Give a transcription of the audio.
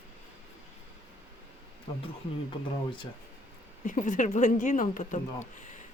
А вдруг мені понравится? І будеш блондином потім. Да.